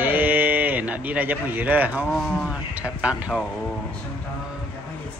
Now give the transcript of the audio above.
Noj dib na cov phooj ywg, ho tshaib plab dhau.